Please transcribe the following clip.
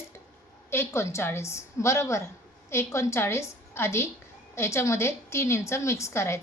39, बरोबर. 39 अधिक याच्यामध्ये 3 इंच मिक्स करायचं.